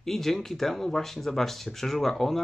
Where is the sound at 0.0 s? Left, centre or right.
Centre.